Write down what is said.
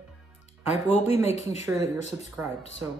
I will be making sure that you're subscribed, so.